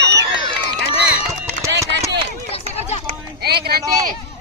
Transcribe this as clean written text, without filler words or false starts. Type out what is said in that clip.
Kranti.